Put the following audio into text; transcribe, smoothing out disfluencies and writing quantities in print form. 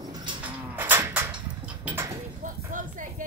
And then close that gate.